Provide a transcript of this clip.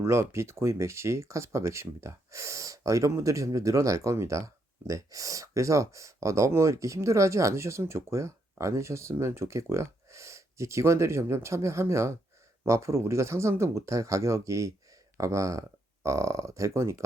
물론 비트코인 맥시, 카스파 맥시입니다. 이런 분들이 점점 늘어날 겁니다. 네. 그래서 너무 이렇게 힘들어하지 않으셨으면 좋고요. 않으셨으면 좋겠고요. 이제 기관들이 점점 참여하면 뭐 앞으로 우리가 상상도 못할 가격이 아마 될 거니까.